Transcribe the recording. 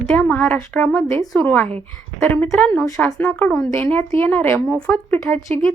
सध्या महाराष्ट्रामध्ये सुरू आहे. तर मित्रांनो, शासनाकडून देण्यात येणाऱ्या मोफत पिठाची गिरणी.